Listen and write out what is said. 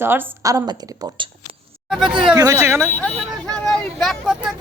আরামবাগের রিপোর্ট। কি হয়েছে এখানে? ব্যাক করতে।